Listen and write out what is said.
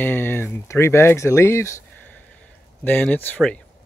And 3 bags of leaves, then it's free.